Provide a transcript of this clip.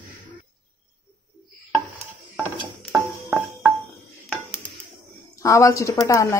ఆవాలు చిటపట అన్నాయి.